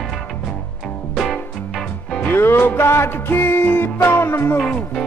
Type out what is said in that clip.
You got to keep on the move.